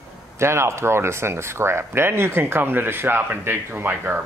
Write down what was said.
Then I'll throw this in the scrap. Then you can come to the shop and dig through my garbage.